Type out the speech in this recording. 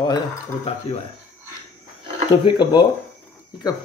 Olha como tá aqui, olha. Não fica bom? Fica.